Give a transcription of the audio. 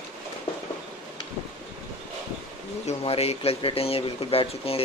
ये जो हमारे क्लच प्लेट हैं ये बिल्कुल बैठ चुके हैं।